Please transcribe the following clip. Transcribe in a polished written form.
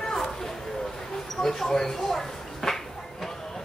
Which ones?